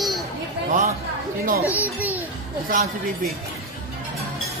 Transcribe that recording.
Ha? Sino? Saan si Bibi?